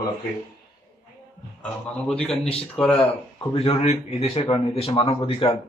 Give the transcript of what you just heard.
মানবাধিকার নিশ্চিত করা খুবই জরুরি এই দেশে, কারণ এই দেশে মানবাধিকার।